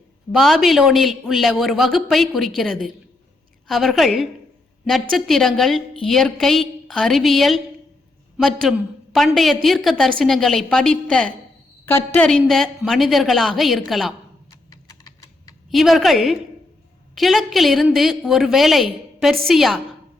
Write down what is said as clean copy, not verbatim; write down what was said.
பாபிலோனில் உள்ள ஒரு வகுப்பை குறிக்கிறது. அவர்கள் நட்சத்திரங்கள், இயற்கை, அறிவியல் மற்றும் பண்டைய தீர்க்க தரிசனங்களை படித்த கற்றறிந்த மனிதர்களாக இருக்கலாம். இவர்கள் கிழக்கிலிருந்து ஒருவேளை பெர்சியா.